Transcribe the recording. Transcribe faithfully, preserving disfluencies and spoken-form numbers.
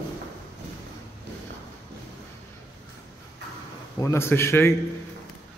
ونفس الشيء.